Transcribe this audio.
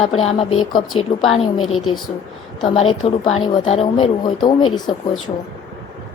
આપણે આમાં 2 કપ જેટલું પાણી ઉમેરી દઈશું. તમારે થોડું પાણી વધારે ઉમેરવું હોય તો ઉમેરી શકો છો.